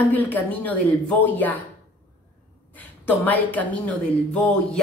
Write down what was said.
Cambio el camino del voy a. Toma el camino del voy.